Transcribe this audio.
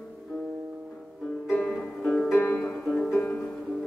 (no speech)